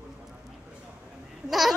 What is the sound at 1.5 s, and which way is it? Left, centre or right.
Baby cry, centre.